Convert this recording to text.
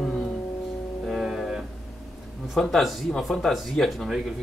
Uma fantasia aqui no meio, que ele